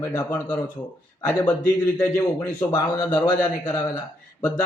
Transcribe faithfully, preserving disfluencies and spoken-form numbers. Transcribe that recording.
ઢાંપણ કરો છો. આજે બધી જ રીતે જે ઓગણીસો બાણુંના દરવાજા નહીં કરાવેલા બધા.